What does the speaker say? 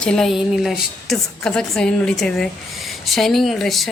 ಇಲ್ಲ, ಏನಿಲ್ಲ, ಎಷ್ಟು ಸಖತ್ತಾಗಿ ಶೈನ್ ಹೊಡಿತಾ ಇದೆ. ಶೈನಿಂಗ್ ನೋಡ್ರಿ ಎಷ್ಟು.